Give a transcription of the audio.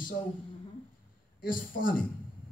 So it's funny.